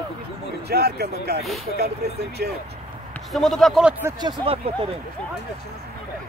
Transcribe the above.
Încearcă măcar, nici măcar nu vrei să încerci. Și să mă duc acolo, ce să fac pe teren?